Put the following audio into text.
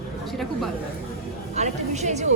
সেটা খুব ভালো লাগে। আরেকটা বিষয় যে।